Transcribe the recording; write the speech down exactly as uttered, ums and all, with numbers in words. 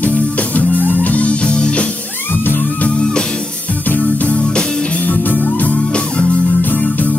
(no speech)